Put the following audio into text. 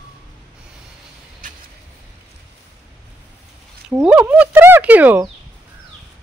Wow, mooi truck, joh.